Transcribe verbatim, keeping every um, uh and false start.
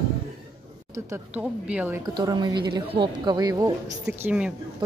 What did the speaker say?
Вот этот топ белый, который мы видели, хлопковый, его с такими.